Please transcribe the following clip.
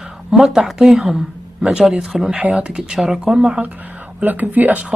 ما تعطيهم مجال يدخلون حياتك يتشاركون معك، ولكن في أشخاص.